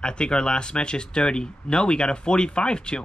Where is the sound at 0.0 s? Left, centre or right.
Left.